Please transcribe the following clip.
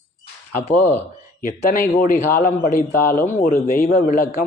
அப்போது எத்தனை கோடி காலம் படித்தாலும் ஒரு தெய்வ விளக்கம்.